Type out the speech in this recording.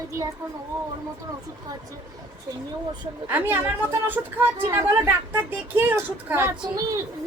দিয়ে এখন ও ওর মতন ওষুধ খাওয়াচ্ছে, সেই নিয়েও ওর সঙ্গে আমি আমার মতন ওষুধ খাওয়াচ্ছি না বলো, ডাক্তার দেখিয়েই ওষুধ খাওয়াচ্ছি। তুমি।